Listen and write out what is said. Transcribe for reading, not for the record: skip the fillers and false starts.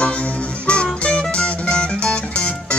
(no speech)